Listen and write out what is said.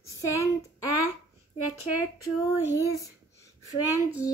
Send a letter to his friend.